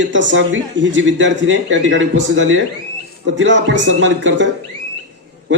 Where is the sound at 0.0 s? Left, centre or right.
Right.